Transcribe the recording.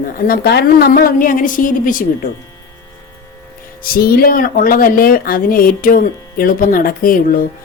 കാരണം നമ്മൾ അവനെ അങ്ങനെ ശീലിപ്പിച്ച് വിട്ടു. ശീലം ഉള്ളതല്ലേ അതിന് ഏറ്റവും എളുപ്പം നടക്കുകയുള്ളൂ.